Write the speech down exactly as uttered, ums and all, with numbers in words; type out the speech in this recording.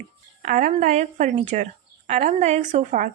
आरामदायक फर्निचर. आरामदायक सोफा.